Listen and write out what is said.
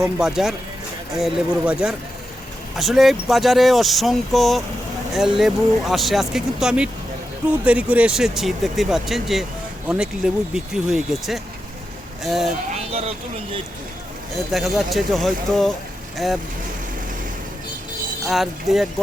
বাজার, লেবুর বাজার। আসলে এই বাজারে অসংখ্য লেবু আসে। আজকে কিন্তু আমি একটু দেরি করে এসেছি, দেখতে পাচ্ছেন যে অনেক লেবু বিক্রি হয়ে গেছে। দেখা যাচ্ছে যে হয়তো আর দু এক।